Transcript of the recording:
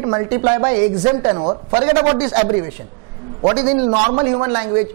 Multiply by exempt turnover. Forget about this abbreviation. What is in normal human language?